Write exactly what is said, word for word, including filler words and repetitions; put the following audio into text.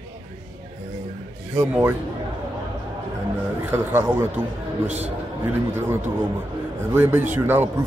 Uh, het is heel mooi. En uh, ik ga er graag ook naartoe. Dus jullie moeten er ook naartoe komen. En wil je een beetje Suriname proeven?